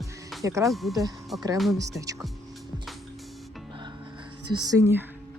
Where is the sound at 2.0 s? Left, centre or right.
Centre.